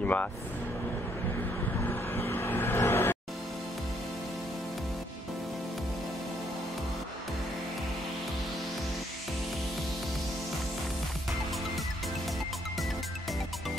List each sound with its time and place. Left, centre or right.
0.0 s speech: left
2.1 s vehicle: left
2.9 s music: left